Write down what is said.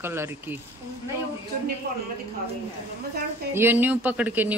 Colour की। नहीं, वो चुन्नी फोन में दिखा दूंगी। ये न्यू पकड़ के न्यू।